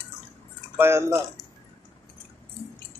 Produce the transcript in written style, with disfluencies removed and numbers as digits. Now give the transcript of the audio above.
By Allah.